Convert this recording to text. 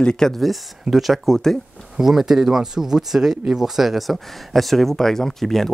Les quatre vis, deux de chaque côté. Vous mettez les doigts en dessous, vous tirez et vous resserrez ça. Assurez-vous par exemple qu'il est bien droit.